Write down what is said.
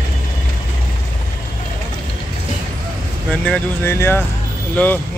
गन्ने का जूस ले लिया, लो।